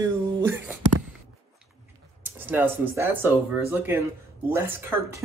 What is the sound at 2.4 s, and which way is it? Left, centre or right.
Speech, centre.